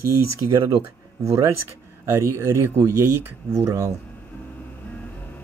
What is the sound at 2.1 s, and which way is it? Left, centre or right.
Speech, right.